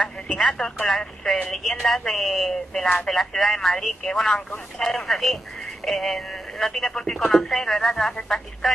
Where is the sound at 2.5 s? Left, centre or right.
Centre.